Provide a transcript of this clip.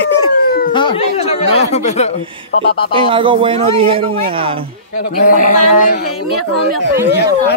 No, pero en algo bueno dijeron ya. Mira cómo me ofende.